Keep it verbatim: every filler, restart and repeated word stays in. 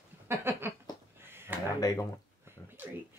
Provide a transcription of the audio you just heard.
係啊，你講。 Great.